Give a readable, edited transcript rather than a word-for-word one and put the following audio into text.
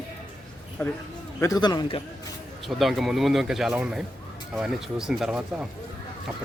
అది వెతుకుతున్నాం ఇంకా. చూద్దాం, ఇంకా ముందు ముందు ఇంకా చాలా ఉన్నాయి. అవన్నీ చూసిన తర్వాత అప్పుడు.